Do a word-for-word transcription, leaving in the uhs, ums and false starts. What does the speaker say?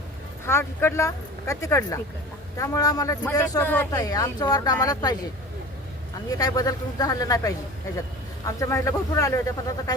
हा इकडला का तिकडला, त्यामुळे आम्हाला ती गैरसोय होत आहे. आमचं वार्ड आम्हालाच पाहिजे आणि हे काही बदल करून झालं नाही पाहिजे ह्याच्यात. आमच्या महिला भरपूर आल्या होत्या, पण आता काही.